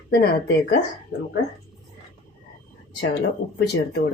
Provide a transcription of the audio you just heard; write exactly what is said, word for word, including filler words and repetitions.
ഇതിനകത്തേക്ക് നമുക്ക് ശകലം ഉപ്പ് ചേർത്ത് കൊടുക്കാം.